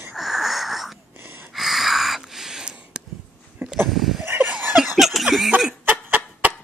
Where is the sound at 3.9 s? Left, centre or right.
Centre.